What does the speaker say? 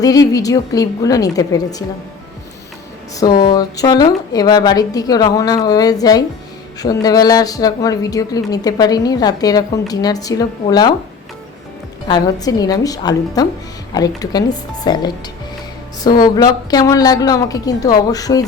ওদেরই ভিডিও ক্লিপগুলো নিতে পেরেছিলাম। সো চলো এবার বাড়ির দিকে রওনা হয়ে যাই। সন্ধেবেলা আর সেরকম আর ভিডিও ক্লিপ নিতে পারিনি। রাতে এরকম ডিনার ছিল পোলাও আর হচ্ছে নিরামিষ আলুর দম আর একটুখানি salad. So blog কেমন লাগলো আমাকে কিন্তু অবশ্যই।